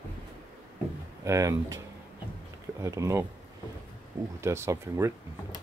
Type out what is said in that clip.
And I don't know. Ooh, there's something written.